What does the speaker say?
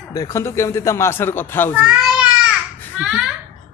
ଦେଖନ୍ତୁ କେମିତି ତା ମା ସାଙ୍ଗରେ କଥା ହଉଛି।